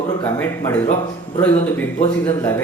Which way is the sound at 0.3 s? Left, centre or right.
Centre.